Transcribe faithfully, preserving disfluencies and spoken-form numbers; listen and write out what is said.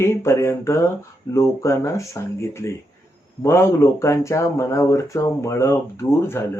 पर्यंत लोकांना सांगितले. मग लोकांच्या मनावरचं मळब दूर झालं.